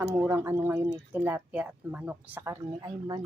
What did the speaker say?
Murang ano ngayon eh, tilapia at manok sa karne. Ay manok.